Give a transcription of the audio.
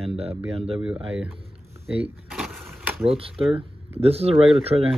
And BMW i8 Roadster. This is a regular treasure.